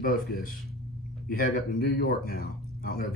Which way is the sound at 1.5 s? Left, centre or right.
Left.